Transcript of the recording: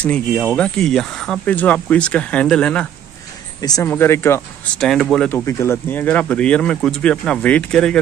नहीं किया होगा कि यहाँ पे जो आपको इसका हैंडल है ना, इसे हम अगर एक स्टैंड बोले तो भी गलत नहीं है। अगर आप रियर में कुछ भी अपना वेट कैरी।